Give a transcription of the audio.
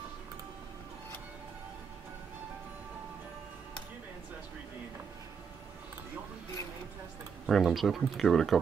Random's open. Give it a couple.